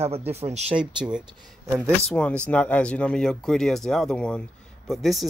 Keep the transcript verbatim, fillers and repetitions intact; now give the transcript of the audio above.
Have a different shape to it, and this one is not as, you know what I mean, you're gritty as the other one, but this is.